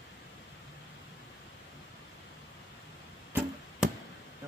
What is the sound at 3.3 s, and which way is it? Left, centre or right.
Arrow, centre.